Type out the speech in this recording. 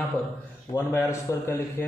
यहाँ पर 1 by are square का लिखे।